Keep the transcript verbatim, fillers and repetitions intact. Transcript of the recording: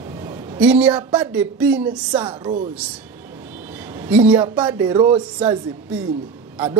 Il n'y a pas d'épine sans rose. Il n'y a pas de rose sans épine.